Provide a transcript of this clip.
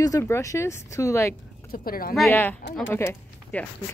Use the brushes to like To put it on. Right. Yeah. Oh, yeah. Okay. Yeah.